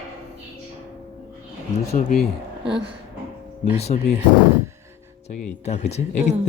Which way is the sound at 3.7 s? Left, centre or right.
Left.